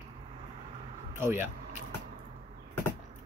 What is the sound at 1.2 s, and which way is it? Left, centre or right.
Speech, centre.